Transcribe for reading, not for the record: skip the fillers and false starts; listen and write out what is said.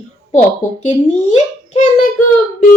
পকোকে নিয়ে খেনা।